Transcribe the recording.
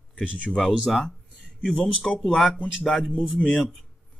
que a gente vai usar e vamos calcular a quantidade de movimento.